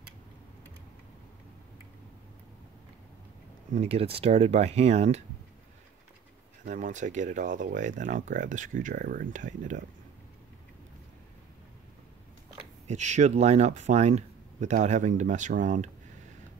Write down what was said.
I'm going to get it started by hand, and then once I get it all the way, then I'll grab the screwdriver and tighten it up. It should line up fine without having to mess around.